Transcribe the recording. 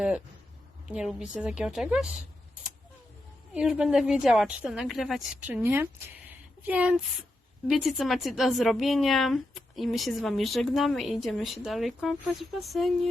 Nie lubicie takiego czegoś? Już będę wiedziała, czy to nagrywać, czy nie. Więc wiecie, co macie do zrobienia. I my się z wami żegnamy i idziemy się dalej kąpać w basenie.